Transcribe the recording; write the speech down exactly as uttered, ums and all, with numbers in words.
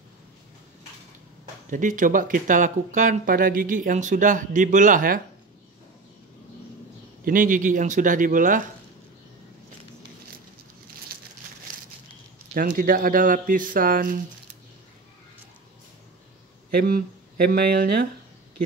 Jadi coba kita lakukan pada gigi yang sudah dibelah ya. Ini gigi yang sudah dibelah, yang tidak ada lapisan em emailnya.